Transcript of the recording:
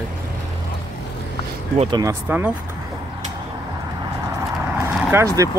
Вот она остановка. Каждые